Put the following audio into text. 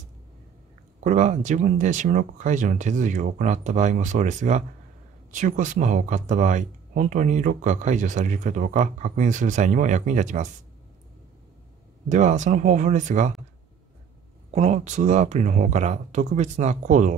これは自分で SIM ロック解除の手続きを行った場合もそうですが、中古スマホを買った場合、本当にロックが解除されるかどうか確認する際にも役に立ちます。では、その方法ですが、この通話アプリの方から特別なコードを